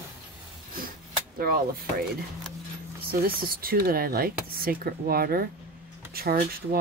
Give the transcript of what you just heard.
They're all afraid. So this is two that I like. The Sacred Water, Charged Water.